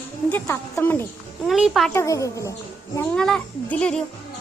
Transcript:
എന്റെ തത്തമ്മണ്ടേ, നിങ്ങൾ ഈ പാട്ടൊക്കെ കേൾക്കില്ലേ? ഞങ്ങളെ ഇതിലൊരു